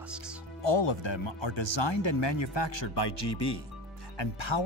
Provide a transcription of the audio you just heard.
All of them are designed and manufactured by GB and powered.